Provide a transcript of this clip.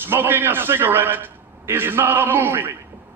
Smoking a cigarette is not a movie.